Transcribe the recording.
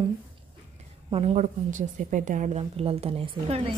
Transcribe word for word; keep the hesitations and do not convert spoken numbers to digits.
మనం కూడా కొంచెం సేపు అయితే ఆడదాం పిల్లలతో అనేసి.